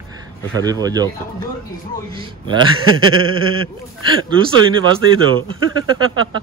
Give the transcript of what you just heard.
Mas Hari pojok. Nah, rusuh ini pasti itu.